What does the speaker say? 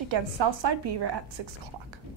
Against Southside Beaver at 6 o'clock.